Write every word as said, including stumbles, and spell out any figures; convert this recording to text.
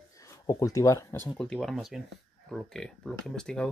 O cultivar, es un cultivar más bien, por lo que, por lo que he investigado.